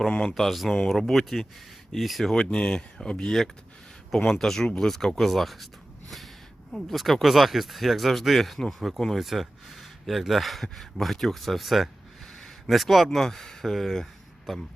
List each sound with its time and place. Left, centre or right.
0.3 s speech: centre
2.3 s speech: centre
6.7 s speech: centre